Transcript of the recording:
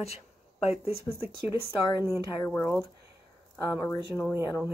But this was the cutest star in the entire world. Originally, I don't